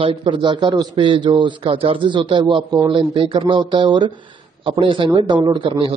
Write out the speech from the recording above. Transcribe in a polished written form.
Site पर जाकर उस पर जो उसका चार्जेस होता है वो आपको ऑनलाइन पे करना होता है और अपने असाइनमेंट डाउनलोड करने होते।